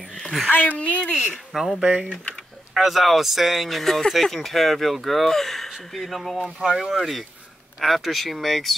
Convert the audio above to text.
I am needy. No, babe. As I was saying, you know, taking care of your girl should be #1 priority. After she makes